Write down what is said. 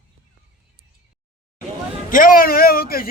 કહેવાનું એવું કે.